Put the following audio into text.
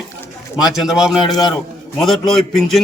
మా చంద్రబాబు నాయుడు గారు మొదట్లో ఈ పింఛన్.